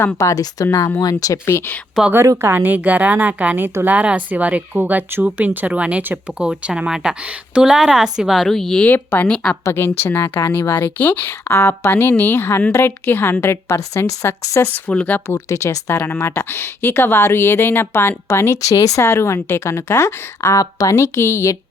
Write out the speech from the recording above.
సంపాదిస్తున్నాము అని చెప్పి. పొగరు కానీ గరానా కానీ తులారాశి వారు ఎక్కువగా చూపించరు అనే చెప్పుకోవచ్చు అనమాట. తులారాశి వారు ఏ పని అప్పగించినా కానీ వారికి ఆ పనిని 100కి 100% సక్సెస్ఫుల్గా పూర్తి చేస్తారనమాట. ఇక వారు ఏదైనా పని చేశారు అంటే కనుక ఆ పనికి.